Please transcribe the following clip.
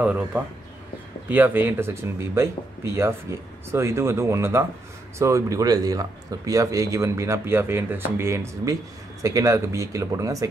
வருவப்பா? P of A intersection B by P of A. So இதுவும் இதுவும் ஒன்று தான். ஸோ இப்படி கூட எழுதிக்கலாம். So P of A given Bina P of A intersection B, A intersection B. செகண்டாக இருக்க பி கீழே போடுங்க.